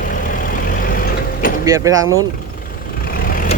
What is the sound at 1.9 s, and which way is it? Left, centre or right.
Speech, right.